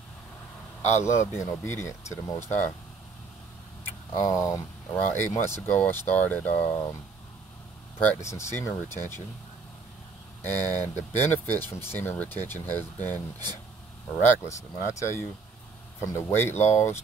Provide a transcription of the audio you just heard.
I love being obedient to the Most High. Around 8 months ago, I started practicing semen retention, and the benefits from semen retention has been miraculous. When I tell you, from the weight loss.